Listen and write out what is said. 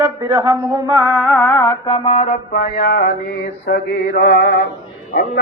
রব্বিরহামহুমা কামা রব্বায়ানি সগীরা। আল্লাহ।